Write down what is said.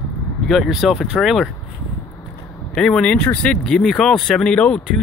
You got yourself a trailer. If anyone interested, give me a call, 780-2.